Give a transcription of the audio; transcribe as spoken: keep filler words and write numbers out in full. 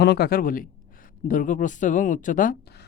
ঘনক আকার বলি। দৈর্ঘ্য, প্রস্থ এবং উচ্চতা।